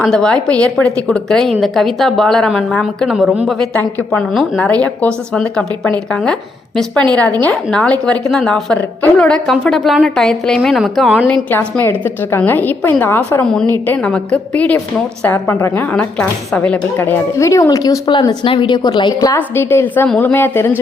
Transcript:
அந்த வாய்ப்பை ஏற்படுத்தி கொடுக்குற இந்த கவிதா பாலராமன் மேமுக்கு நம்ம ரொம்பவே thank you பண்ணணும். நிறைய கோர்சஸ் வந்து கம்ப்ளீட் பண்ணியிருக்காங்க. மிஸ் பண்ணிடாதீங்க. நாளைக்கு வரைக்கும் தான் அந்த ஆஃபர் இருக்குது. நம்மளோட கம்ஃபர்டபுளான டயத்துலையுமே நமக்கு ஆன்லைன் கிளாஸ்மே எடுத்துகிட்டு இருக்காங்க. இப்போ இந்த ஆஃபரை முன்னிட்டு நமக்கு PDF notes share பண்ணுறாங்க. ஆனால் கிளாஸஸ் அவைலபிள் கிடையாது. வீடியோ உங்களுக்கு யூஸ்ஃபுல்லாக இருந்துச்சுன்னா வீடியோக்கு ஒரு லைக், கிளாஸ் டீட்டெயில்ஸை முழுமையாக தெரிஞ்சு.